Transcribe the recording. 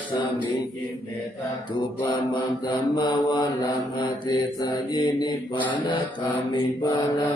asmiṃ khīme tathūpamaṃ dhammavaraṃ adesayi nibbānagāmiṃ paramaṃ